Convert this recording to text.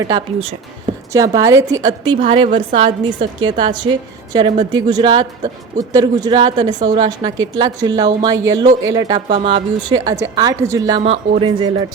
આપ્યું છે, જ્યાં ભારેથી અતિ ભારે વરસાદની શક્યતા છે. જ્યારે મધ્ય ગુજરાત, ઉત્તર ગુજરાત અને સૌરાષ્ટ્રના કેટલાક જિલ્લાઓમાં યલો એલર્ટ આપવામાં આવ્યું છે. આજે 8 જિલ્લામાં ઓરેન્જ એલર્ટ.